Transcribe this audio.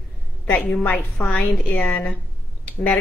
that you might find in